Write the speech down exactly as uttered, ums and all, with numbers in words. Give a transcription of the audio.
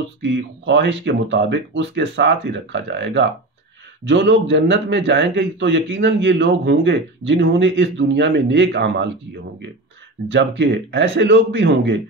उसकी ख्वाहिश के मुताबिक उसके साथ ही रखा जाएगा। जो लोग जन्नत में जाएंगे तो यकीनन ये लोग होंगे जिन्होंने इस दुनिया में नेक आमाल किए होंगे, जबकि ऐसे लोग भी होंगे।